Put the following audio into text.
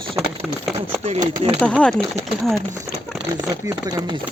Ще місяців, ну 4 і Ну, та гарні такі, гарні. Десь за півтора місяця.